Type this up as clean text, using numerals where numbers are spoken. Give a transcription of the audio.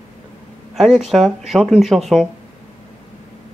Alexa, chante une chanson.